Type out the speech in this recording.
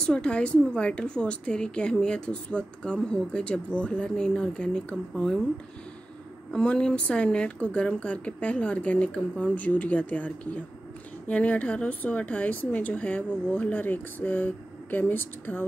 1828 में vital force theory की अहमियत उस वक्त कम हो गई जब वोहलर ने inorganic compound ammonium cyanide को गर्म करके पहला organic compound urea तैयार किया। यानी 1828 में जो है वो वोहलर एक केमिस्ट था।